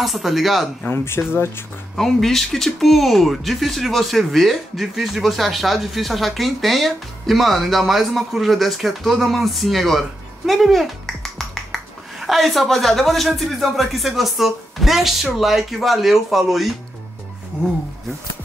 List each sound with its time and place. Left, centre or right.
0.0 s speech: centre
0.8 s speech: left
2.0 s speech: centre